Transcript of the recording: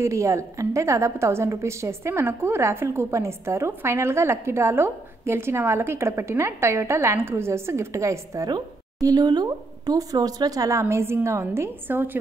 Riyal అంటే దాదాపు 1000 rupees చేస్తే మనకు రాఫిల్ కూపన్ ఇస్తారు. ఫైనల్గా లక్కీ డ్రాలో గెలిచిన వాళ్ళకు ఇక్కడ పెట్టిన Toyota land cruisers గిఫ్ట్గా ఇస్తారు. ఈ లూలు 2 ఫ్లోర్స్లో చాలా అమేజింగ్గా ఉంది. సో